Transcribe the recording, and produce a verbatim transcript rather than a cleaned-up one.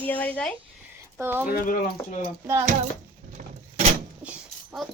বিয়ে বাড়ি যাই। তো বেরোলাম, চলে গেলাম। দাঁড়াও দাঁড়াও। ইস, ও।